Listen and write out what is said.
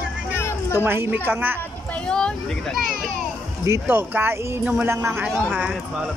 Tumahimik ka nga. Dito, kainom mo lang ng ano ha.